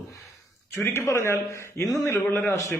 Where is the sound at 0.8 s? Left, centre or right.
Left.